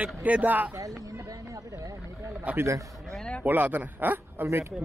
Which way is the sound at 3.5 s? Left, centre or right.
Right.